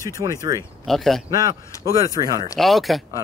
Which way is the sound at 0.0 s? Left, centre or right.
Right.